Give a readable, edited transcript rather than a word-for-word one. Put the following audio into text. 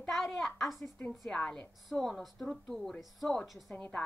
Assistenziale sono strutture socio-sanitarie.